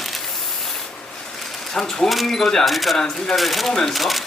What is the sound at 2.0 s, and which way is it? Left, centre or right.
Speech, centre.